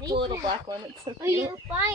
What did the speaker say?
The little black one, it's so cute.